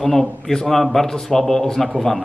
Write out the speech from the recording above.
Jest ona bardzo słabo oznakowana.